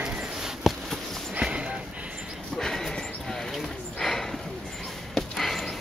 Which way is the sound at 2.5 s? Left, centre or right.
Centre.